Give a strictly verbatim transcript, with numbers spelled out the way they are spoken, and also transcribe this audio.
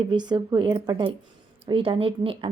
విసుగు ఏర్పడ్డాయి. వీటన్నిటిని.